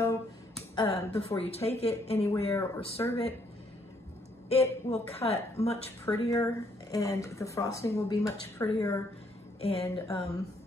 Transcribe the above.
Before you take it anywhere or serve it, it will cut much prettier and the frosting will be much prettier, and